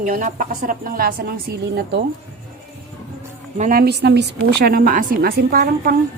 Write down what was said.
Napakasarap ng lasa ng sili na to. Manamis-namis po siya na maasim-asim. Parang pang